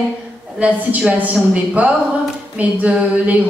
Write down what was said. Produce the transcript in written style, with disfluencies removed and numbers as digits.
La situation des pauvres, mais de les